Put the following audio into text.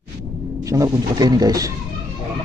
Saya anggap kunci pakai ini guys.